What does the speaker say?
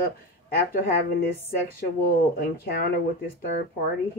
After having this sexual encounter with this third party.